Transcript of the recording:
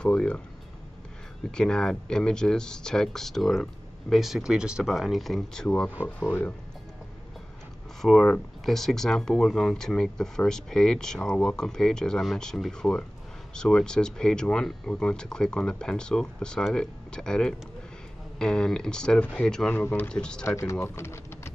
Portfolio. We can add images, text, or basically just about anything to our portfolio. For this example, we're going to make the first page our welcome page, as I mentioned before. So where it says page 1, we're going to click on the pencil beside it to edit. And instead of page 1, we're going to just type in welcome.